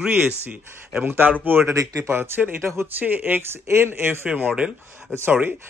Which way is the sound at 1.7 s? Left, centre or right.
Right.